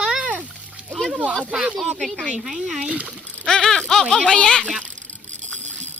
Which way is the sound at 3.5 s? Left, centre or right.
Centre.